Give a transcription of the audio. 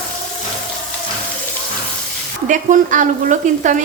দেখুন আলুগুলো কিন্তু আমি